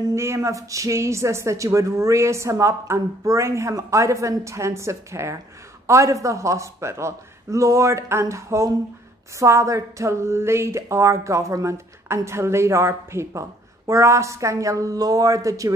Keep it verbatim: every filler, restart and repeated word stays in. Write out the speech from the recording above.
Name of Jesus, that you would raise him up and bring him out of intensive care, out of the hospital, Lord, and home, Father, to lead our government and to lead our people. We're asking you, Lord, that you